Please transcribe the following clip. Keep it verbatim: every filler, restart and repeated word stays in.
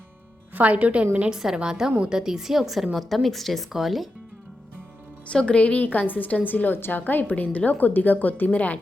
Five to ten minutes తర్వాత మూత తీసి ఒకసారి మొత్తం మిక్స్ చేసుకోవాలి. సో గ్రేవీ ఈ కన్సిస్టెన్సీలో వచ్చాక ఇప్పుడు ఇందులో కొద్దిగా కొత్తిమీర యాడ్.